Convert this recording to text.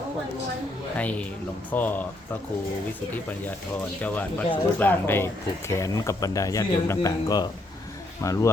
ให้หลวงพ่อพระครูวิสุทธิปัญญาธรเจ้าวาดวัดสูงกลางได้ผูกแขนกับบรรดาญาติโยมต่างๆ ก็ มาร่วม